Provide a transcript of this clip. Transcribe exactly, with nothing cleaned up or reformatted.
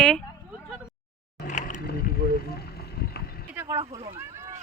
এটা করা হলো না।